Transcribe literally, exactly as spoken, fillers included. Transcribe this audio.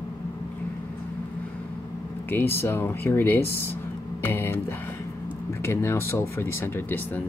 Okay, so here it is, and we can now solve for the center distance.